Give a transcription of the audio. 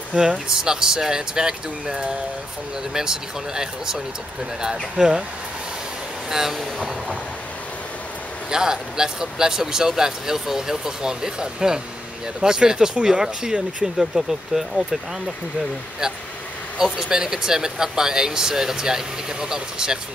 Ja. Die s'nachts het werk doen van de mensen die gewoon hun eigen rotzooi niet op kunnen ruimen. Ja. Ja, er blijft sowieso blijft er heel veel gewoon liggen. Ja. En, ja, maar ik vind het een goede actie en ik vind ook dat dat altijd aandacht moet hebben. Ja. Overigens ben ik het met Akbar eens dat ja, ik heb ook altijd gezegd van